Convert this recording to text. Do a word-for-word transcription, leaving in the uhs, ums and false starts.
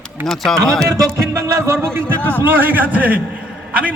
আমাদের দক্ষিণ বাংলার গর্ব কিন্তু একটু স্লো হয়ে গেছে। আমি।